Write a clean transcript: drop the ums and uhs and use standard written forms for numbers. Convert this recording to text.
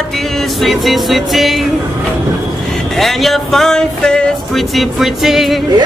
Sweetie, sweetie, and your fine face, pretty, pretty.